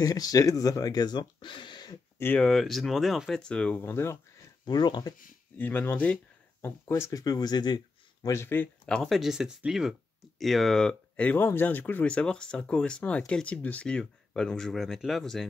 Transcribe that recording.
Je suis allé dans un magasin et j'ai demandé en fait au vendeur, bonjour, en fait, il m'a demandé en quoi est-ce que je peux vous aider. Moi j'ai fait, alors en fait j'ai cette sleeve et elle est vraiment bien, du coup je voulais savoir si ça correspond à quel type de sleeve. Voilà, donc je vais vous la mettre là, vous allez